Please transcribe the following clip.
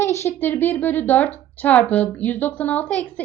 Eşittir 1 bölü 4 çarpı 196 eksi.